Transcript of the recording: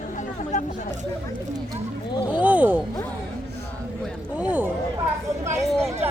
오! 오!